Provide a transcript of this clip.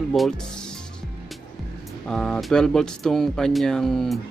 Volts. 12 volts tong kanyang